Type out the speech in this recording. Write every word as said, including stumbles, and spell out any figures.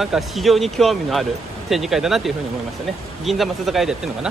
なんか非常に興味のある展示会だなというふうに思いましたね。銀座松坂屋でやってるのかな。